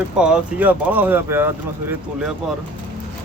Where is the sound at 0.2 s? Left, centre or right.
Centre.